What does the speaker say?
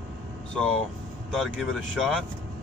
So thought I'd give it a shot.